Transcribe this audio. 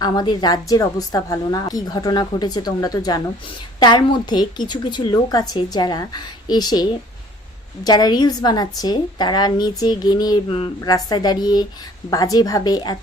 আমাদের রাজ্যের অবস্থা ভালো না, কি ঘটনা ঘটেছে তোমরা তো জানো। তার মধ্যে কিছু কিছু লোক আছে যারা এসে, যারা রিলস বানাচ্ছে, তারা নেচে গেনে রাস্তায় দাঁড়িয়ে বাজেভাবে।